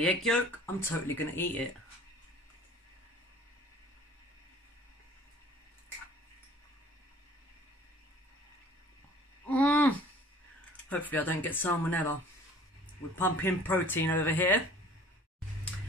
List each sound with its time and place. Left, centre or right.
0.0 s speech: centre
9.5 s a sound: centre
10.9 s speech: centre
13.2 s speech: centre